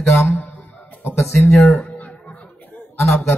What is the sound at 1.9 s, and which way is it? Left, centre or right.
Music, left.